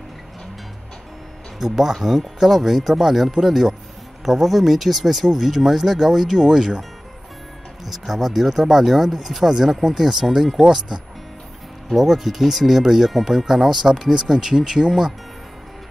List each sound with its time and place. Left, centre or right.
1.6 s speech: centre
7.8 s speech: centre
11.9 s speech: centre